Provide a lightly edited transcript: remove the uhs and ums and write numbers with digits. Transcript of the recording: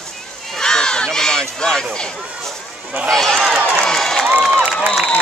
Number 9's wide open. But nice.